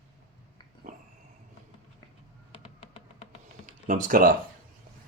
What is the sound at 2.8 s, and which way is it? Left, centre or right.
Music, left.